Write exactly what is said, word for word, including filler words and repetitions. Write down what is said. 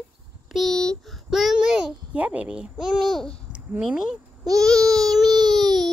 B. Mimi. Yeah, baby. Mimi. Mimi? Mimi.